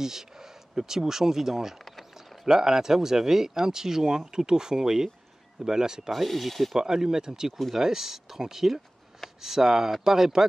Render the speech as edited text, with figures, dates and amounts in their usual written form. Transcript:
Le petit bouchon de vidange. Là, à l'intérieur, vous avez un petit joint tout au fond, vous voyez. Et ben là, c'est pareil, n'hésitez pas à lui mettre un petit coup de graisse, tranquille. Ça paraît pas.